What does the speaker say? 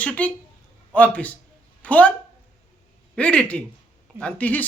Shooting, office, phone, editing आणि तीही.